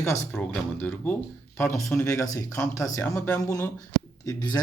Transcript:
Vegas programıdır bu. Pardon, Sony Vegas değil, Camtasia, ama ben bunu düzenledim.